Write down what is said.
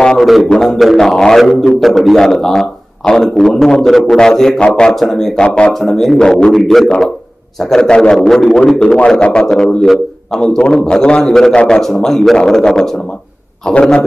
பகவானுடைய குணங்கள்ல ஆழ்ந்துட்டபடியாலதான் அவனுக்கு ஒண்ணு வந்துடக்கூடாதே, காப்பாற்றணுமே காப்பாற்றணுமே இவ ஓடிட்டே இருக்காளாம். சக்கரத்தாழ்வார் ஓடி ஓடி பெருமாளை காப்பாத்துறாரு இல்லையோ, நமக்கு தோணும் பகவான் இவரை காப்பாற்றணுமா, இவர் அவரை காப்பாற்றணுமா? அவர்னா